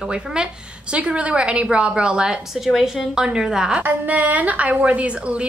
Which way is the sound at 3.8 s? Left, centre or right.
Right.